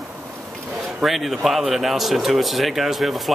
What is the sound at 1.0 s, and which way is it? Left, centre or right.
Speech, centre.